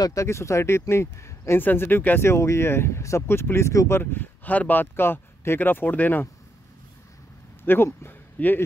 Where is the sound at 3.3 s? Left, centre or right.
Left.